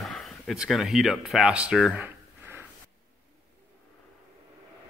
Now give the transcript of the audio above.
It's going to heat up faster.